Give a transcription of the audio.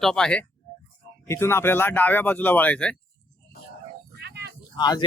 Stop आहे. इथून आपल्याला डाव्या बाजूला वळायचं आहे. आज.